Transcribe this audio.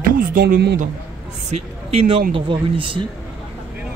12 dans le monde. C'est énorme d'en voir une ici.